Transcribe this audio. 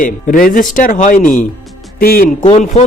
Register হয়নি। 3. কোন phone?